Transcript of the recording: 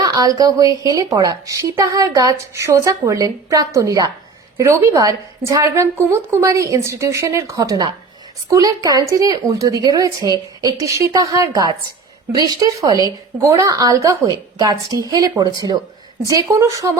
আলগা হয়ে হেলে পড়া সীতাহার গাছ সোজা করলেন প্রাক্তনীরা। রবিবার ঝাড়গ্রাম কুমুদ কুমারী ইনস্টিটিউশনের ঘটনা। স্কুলের ক্যান্টিনের উল্টো দিকে রয়েছে একটি সীতাহার গাছ। বৃষ্টির ফলে গোড়া আলগা হয়ে গাছটি হেলে পড়েছিল। যে কোনো সময়।